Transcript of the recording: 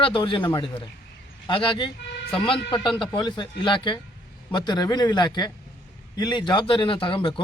ದೌರ್ಜನ್ಯ ಮಾಡಿದ್ದಾರೆ. ಹಾಗಾಗಿ ಸಂಬಂಧಪಟ್ಟಂಥ ಪೊಲೀಸ್ ಇಲಾಖೆ ಮತ್ತು ರೆವಿನ್ಯೂ ಇಲಾಖೆ ಇಲ್ಲಿ ಜವಾಬ್ದಾರಿನ ತಗೊಬೇಕು.